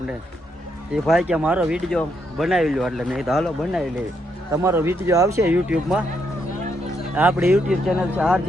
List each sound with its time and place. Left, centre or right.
1.0 s speech: centre
7.2 s speech: centre